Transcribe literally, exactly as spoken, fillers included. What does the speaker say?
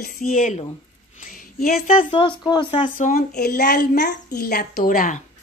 Cielo. Y estas dos cosas son el alma y la Torá.